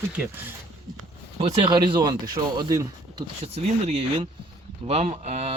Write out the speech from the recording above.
Таке. Оце горизонти, що один, тут ще циліндр є, він вам.